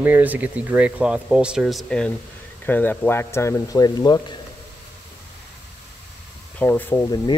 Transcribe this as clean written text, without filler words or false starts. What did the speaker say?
Mirrors, you get the gray cloth bolsters and kind of that black diamond plated look. Power folding mirrors.